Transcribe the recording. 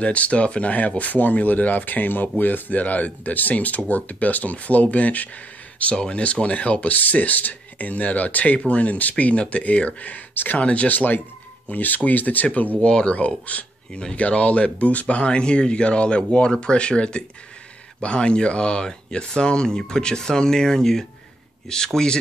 That stuff, and I have a formula that I've came up with that seems to work the best on the FlowBench. So, and it's going to help assist in that tapering and speeding up the air. It's kind of just like when you squeeze the tip of a water hose. You know, you got all that boost behind here, you got all that water pressure at the behind your thumb, and you put your thumb there and you squeeze it.